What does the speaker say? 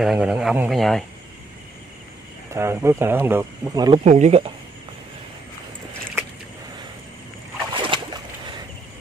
Là người đàn ông cả nhà ơi. Trời, bước nữa không được, bước nữa lúc luôn chứ á.